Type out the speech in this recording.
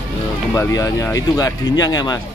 Kembaliannya itu nggak dinyang ya, Mas.